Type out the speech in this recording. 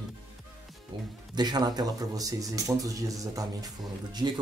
Vou deixar na tela para vocês aí quantos dias exatamente foram do dia que eu